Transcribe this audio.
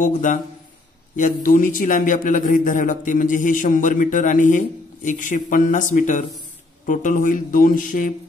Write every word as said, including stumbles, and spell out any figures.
बोगदा या दोन्हीची लांबी आपल्याला गृहीत धरावी लागते, म्हणजे हे शंभर मीटर आणि हे एकशे पन्नास मीटर, टोटल होईल दोनशे.